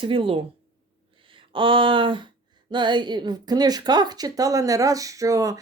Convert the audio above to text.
Цвіло. А в книжках читала не раз, що